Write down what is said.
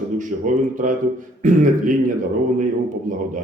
Дух, чого він втратив нетління, дароване йому по благодаті.